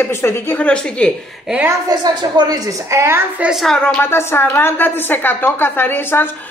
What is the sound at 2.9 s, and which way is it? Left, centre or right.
Speech, right.